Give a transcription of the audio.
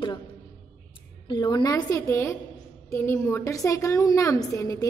લોનાર છે તે તેની મોટરસાયકલનું નામ છે અને તે.